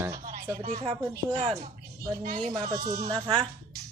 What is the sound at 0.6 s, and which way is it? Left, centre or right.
Speech, right.